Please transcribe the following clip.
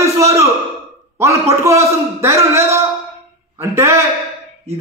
వారు వాళ్ళని పట్టుకోవాల్సిన ధైర్యం లేదా అంటే?